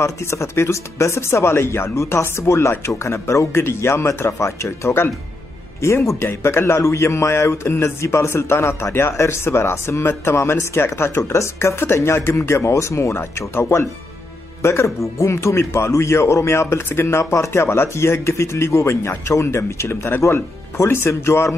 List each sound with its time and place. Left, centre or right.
0.0 s speech: left
6.2 s speech: left